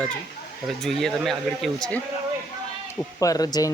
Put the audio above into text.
બાજુ. હવે જોઈએ તમે આગળ કેવું છે ઉપર જઈને.